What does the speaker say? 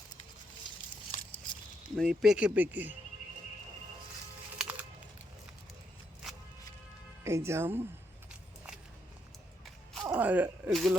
মানে পেকে পেকে এই জাম। আর এগুলো।